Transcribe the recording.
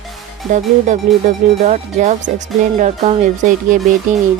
www.jobsexplained.com ವೆಬ್ಸೈಟ್ಗೆ ಭೇಟಿ ನೀಡಿ.